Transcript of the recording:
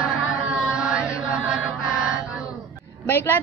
Warahmatullahi wabarakatuh. Baiklah.